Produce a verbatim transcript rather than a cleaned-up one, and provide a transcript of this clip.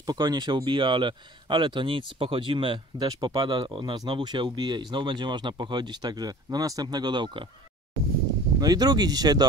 Spokojnie się ubija, ale, ale to nic, pochodzimy, deszcz popada, ona znowu się ubije i znowu będzie można pochodzić, także do następnego dołka. No i drugi dzisiaj dołek.